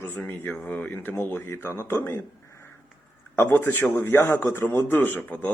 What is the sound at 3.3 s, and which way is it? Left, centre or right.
Speech, left.